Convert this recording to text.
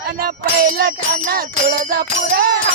अन पहिलं ठाणं तुळजापूर.